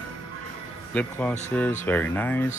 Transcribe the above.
Lip glosses, very nice.